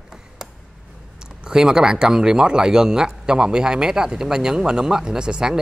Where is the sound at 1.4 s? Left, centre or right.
Centre.